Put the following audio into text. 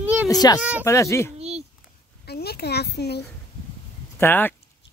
Сейчас, подожди. А мне красный. Так.